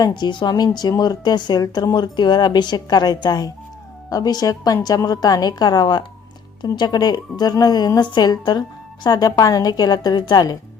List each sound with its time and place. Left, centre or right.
0.0 s a woman's voice: left